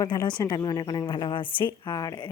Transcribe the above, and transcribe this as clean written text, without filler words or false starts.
ভালো আছেন? আমি অনেক অনেক ভালো আছি। আর।